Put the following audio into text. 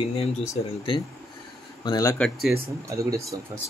దీన్ని ఏం చూసారంటే మనం ఎలా కట్ చేసాం అది కూడా ఇస్తాం ఫస్ట్.